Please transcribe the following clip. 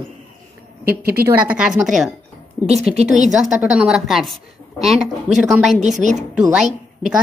52वटा त cards मात्रै हो। This 52 is just the total number of cards and we should combine this with 2. Why? Because